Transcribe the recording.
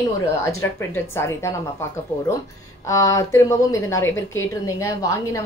ஒரு Ajrakh printed sorry தான் நம்ம பார்க்க போகிறோம். திரும்பவும் இது நிறைய பேர் கேட்டிருந்தீங்க. வாங்கின.